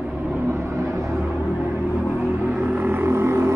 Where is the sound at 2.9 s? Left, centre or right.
Right.